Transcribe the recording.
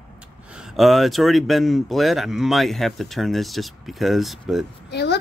It's already been bled. I might have to turn this just because, but.